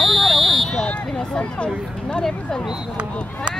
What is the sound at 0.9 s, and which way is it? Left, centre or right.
Speech, left.